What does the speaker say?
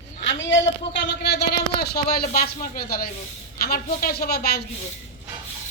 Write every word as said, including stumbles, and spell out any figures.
আমি এলো পোকা মাকড়ায় দাঁড়াবো আর সবাই এলো বাঁশ মাকড়ায় দাঁড়াইবো। আমার পোকায় সবাই বাঁশ দিব।